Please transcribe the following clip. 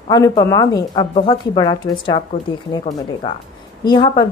अनुपमा में अब बहुत ही बड़ा ट्विस्ट आपको देखने को मिलेगा। यहाँ पर।